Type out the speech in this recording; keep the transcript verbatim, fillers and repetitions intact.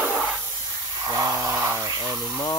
Wow, animal.